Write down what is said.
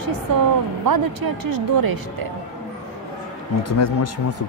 Și să vadă ceea ce își dorește. Mulțumesc mult și mult succes!